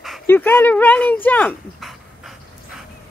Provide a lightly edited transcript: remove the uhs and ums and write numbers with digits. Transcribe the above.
You gotta run and jump.